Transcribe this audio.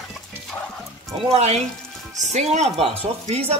Vamos lá, hein? Sem lavar, só fiz a